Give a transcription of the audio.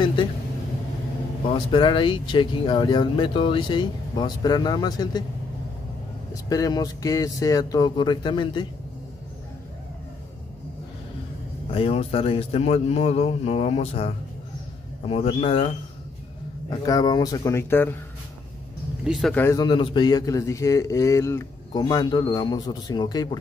Vamos a esperar ahí, checking a variable método, dice ahí. Vamos a esperar nada más, gente. Esperemos que sea todo correctamente. Ahí vamos a estar en este modo, no vamos a mover nada. Acá vamos a conectar. Listo, acá es donde nos pedía que les dije el comando, lo damos nosotros en OK.